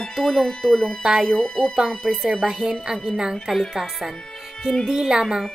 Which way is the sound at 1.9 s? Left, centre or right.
Centre.